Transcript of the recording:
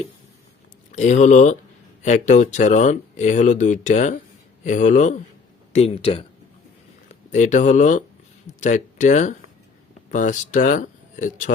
এ হলো একটা উচ্চারণ, এ হলো দুইটা, এ হলো তিনটা, এটা হলো চারটা, পাঁচটা,